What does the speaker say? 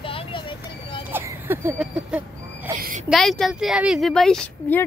Guys चलते हैं अभी।